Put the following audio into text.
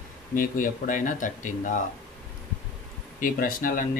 మీకు ఎప్పుడైనా తట్టిందా? ఈ ప్రశ్నలన్నీ.